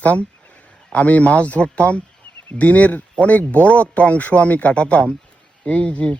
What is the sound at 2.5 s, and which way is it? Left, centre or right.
Speech, left.